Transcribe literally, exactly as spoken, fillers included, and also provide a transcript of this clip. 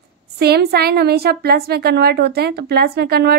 Same sign हमेशा plus में convert होते हैं, तो प्लस में कन्वर्ट।